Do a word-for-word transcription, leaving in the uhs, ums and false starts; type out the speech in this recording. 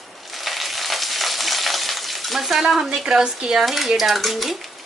मसाला हमने क्रश किया है, ये डाल देंगे।